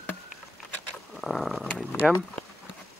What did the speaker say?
Jā.